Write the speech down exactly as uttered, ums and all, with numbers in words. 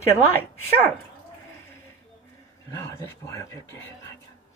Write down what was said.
You like, sure. Lord, this boy up here dishing like.